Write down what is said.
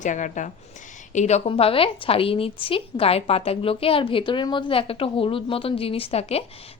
জায়গাটা। এইরকমভাবে ছাড়িয়ে নিচ্ছি গায়ের পাতাগুলোকে। আর ভেতরের মধ্যে এক একটা হলুদ মতন জিনিস থাকে।